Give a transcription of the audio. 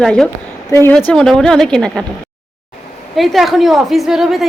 যাই হোক, তো এই হচ্ছে মোটামুটি আমাদের কেনাকাটা। এই তো এখনই অফিস বেরোবে, তাই।